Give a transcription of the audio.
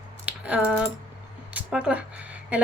பார்க்கலாம்.